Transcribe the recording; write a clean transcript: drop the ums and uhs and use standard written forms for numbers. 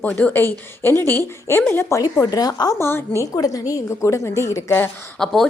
போது, ஏய் என்னடி என் மேல பழி போடுற? ஆமா நீ கூட தானே எங்க கூட வந்து இருக்க, அப்போ.